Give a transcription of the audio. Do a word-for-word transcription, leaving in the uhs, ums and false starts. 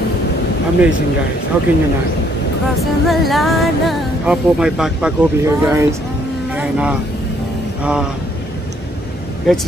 Amazing, guys. How can you not? Crossing the line. I'll put my backpack over here, guys, and uh, uh, let's.